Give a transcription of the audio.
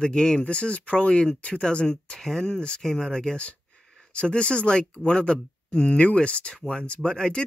The game. This is probably in 2010. This came out, I guess. So this is like one of the newest ones, but I did